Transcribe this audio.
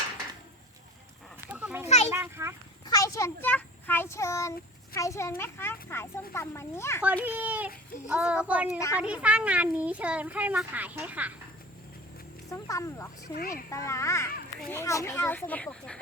ทุกคนเป็นไงบ้างคะ ใครเชิญจ้ะใครเชิญ ใครเชิญไหมคะ ขายส้มตำมาเนี่ย คนที่ คนที่สร้างงานนี้เชิญให้มาขายให้ค่ะ ส้มตำเหรอฉันเหม็นปลาร้าไม่เอาไม่เอาสกปรกจะ